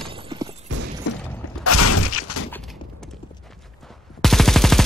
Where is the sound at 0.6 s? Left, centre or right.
Right.